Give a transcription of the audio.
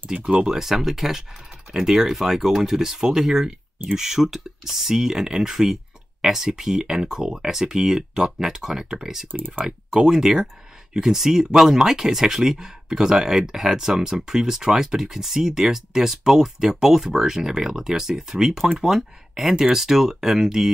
the global assembly cache. And there, if I go into this folder here, you should see an entry SAP ANCO, SAP.NET connector, basically. If I go in there, you can see, well, in my case, actually, because I had some previous tries, but you can see there are both versions available. There's the 3.1 and there's still the